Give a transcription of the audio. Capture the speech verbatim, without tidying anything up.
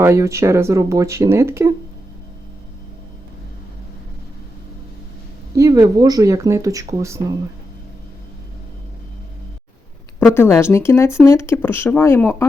Через робочі нитки і вивожу як ниточку основи. Протилежний кінець нитки прошиваємо.